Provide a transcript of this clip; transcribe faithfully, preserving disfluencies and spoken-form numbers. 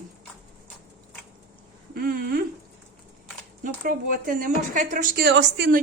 М-м. Ну, пробувати не можу, хай трошки остинуть.